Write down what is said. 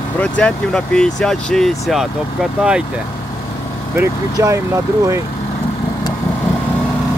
Процентів на 50-60. Обкатайте. Переключаємо на другий.